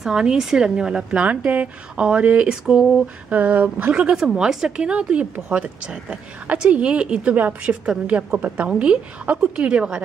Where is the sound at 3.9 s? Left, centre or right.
Centre.